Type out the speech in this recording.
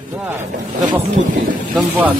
Да, за Бахмутки, Донбасс.